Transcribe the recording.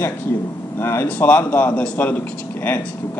Aquilo, né? Aí eles falaram da história do Kit Kat, que o